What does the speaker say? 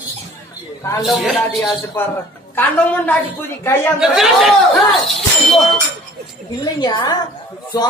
கண்ட முண்டாட்டி ஆசைப்படுறேன். கண்ட முண்டாட்டி கூதி கையா இல்லைங்க.